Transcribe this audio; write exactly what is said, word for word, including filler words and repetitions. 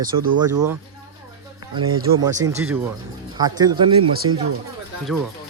ભેંસો દોવા જુઓ અને જો મશીનથી જુઓ, હાથથી દોતા નહીં, મશીન જુઓ જુઓ.